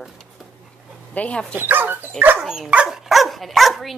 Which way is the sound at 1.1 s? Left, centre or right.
Left.